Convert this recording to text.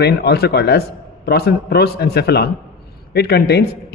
Brain, also called as prosencephalon. It contains